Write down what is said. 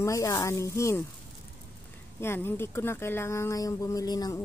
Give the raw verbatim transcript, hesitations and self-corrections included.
May aanihin. Yan, hindi ko na kailangan ngayon bumili ng